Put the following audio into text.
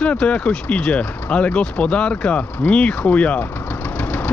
To jakoś idzie, ale gospodarka ni chuja.